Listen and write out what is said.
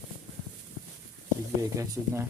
Якби якась одна.